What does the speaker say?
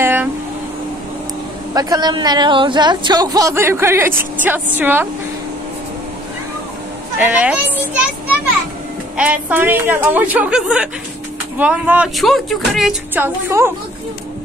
Bakalım neler olacak. Çok fazla yukarıya çıkacağız şu an. Evet. İneceğiz değil mi? Evet, sonra ineceğiz ama çok hızlı. Vallahi çok yukarıya çıkacağız. Çok.